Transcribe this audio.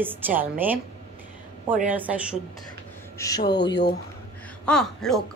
Please tell me what else I should show you. Ah, look,